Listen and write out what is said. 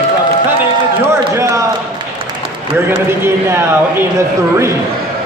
From Cumming, Georgia. We're going to begin now in 3,